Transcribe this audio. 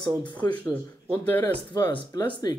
Und Früchte und der Rest was? Plastik.